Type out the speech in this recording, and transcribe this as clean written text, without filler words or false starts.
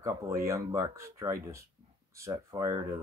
A couple of young bucks tried to set fire to